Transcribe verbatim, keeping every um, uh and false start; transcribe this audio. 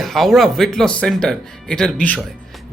Howrah weight loss centre এটার বিষয়।